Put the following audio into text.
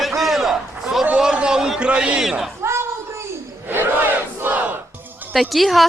Соборна Україна! Слава Україні! Такі